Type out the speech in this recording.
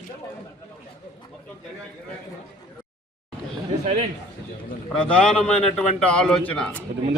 ప్రధానమైనటువంటి ఆలోచన.